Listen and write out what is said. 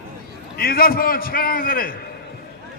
E'zoz polvon chiqaringizlar.